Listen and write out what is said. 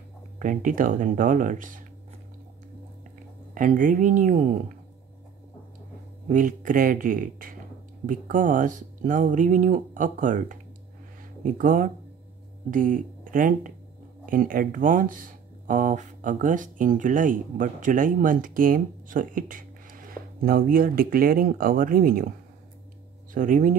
$20,000, and revenue will credit because now revenue occurred. We got the rent in advance of August in July, but July month came, so it now we are declaring our revenue. So revenue.